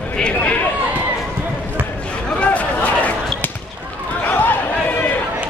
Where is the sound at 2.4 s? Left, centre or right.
Left.